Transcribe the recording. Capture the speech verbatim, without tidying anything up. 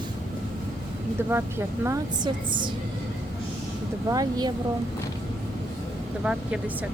два п'ятнадцять, два євро, два п'ятдесят.